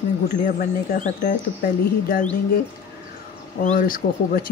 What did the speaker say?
में गुठलियाँ बनने का ख़तरा है, तो पहले ही डाल देंगे और इसको खूब अच्छी।